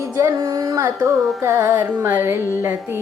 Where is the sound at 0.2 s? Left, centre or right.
Right.